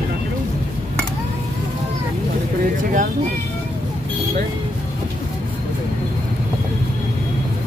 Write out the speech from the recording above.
नीचे।